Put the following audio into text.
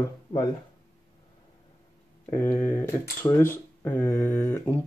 Vaya. Esto es un